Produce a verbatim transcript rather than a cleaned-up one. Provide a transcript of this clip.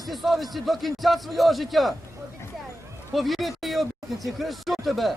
Совісті до кінця свого життя. Обіцяю. Повірити її обітниці, хрещу тебе.